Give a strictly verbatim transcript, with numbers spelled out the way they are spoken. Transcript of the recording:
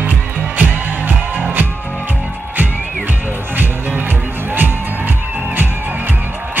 It's a celebration.